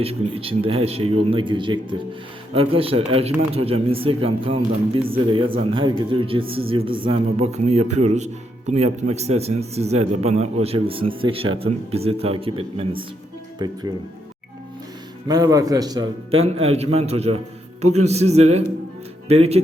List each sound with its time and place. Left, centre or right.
0.0 s speech: right
15.3 s speech: centre